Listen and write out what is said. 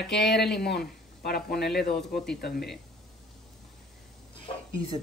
¿Qué era el limón? Para ponerle dos gotitas, miren. Y se